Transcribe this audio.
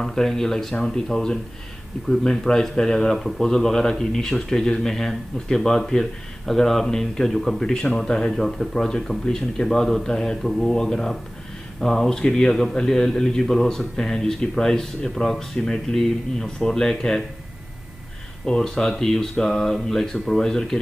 करेंगे, like 70,000 equipment price पहले अगर आप प्रपोजल वगैरह की इनिशियल स्टेजेस में हैं। उसके बाद फिर अगर आपने इनका जो कंपटीशन होता है, जो आपके प्रोजेक्ट कंप्लीशन के बाद होता है, तो वो अगर आप उसके लिए अगर एलिजिबल हो सकते हैं, जिसकी प्राइस अप्रॉक्सीमेटली 4 लाख है और साथ ही उसका लाइक सुपरवाइज़र के।